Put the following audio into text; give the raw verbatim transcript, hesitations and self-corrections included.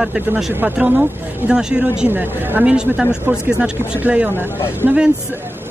Kartek do naszych patronów i do naszej rodziny, a mieliśmy tam już polskie znaczki przyklejone. No więc